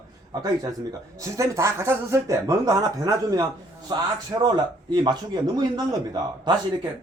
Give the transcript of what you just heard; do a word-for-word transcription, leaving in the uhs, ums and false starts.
아까 있지 않습니까? 시스템이 다 갖춰졌을 때 뭔가 하나 변화 주면 싹 새로 라- 이 맞추기가 너무 힘든 겁니다. 다시 이렇게.